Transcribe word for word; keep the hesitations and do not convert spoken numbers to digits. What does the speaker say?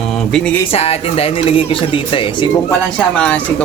Binigay sa atin dahil nilagay ko siya dito eh. Sibong pa lang siya, mga siko.